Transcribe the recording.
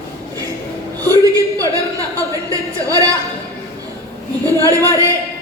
ഒഴുകിപ്പടർന്ന അവന്റെ ചോര. മുതലാളിമാരെ.